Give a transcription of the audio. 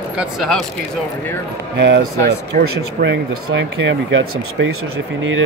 Cuts the house keys over here. Has the torsion spring, the slam cam. You got some spacers if you need it.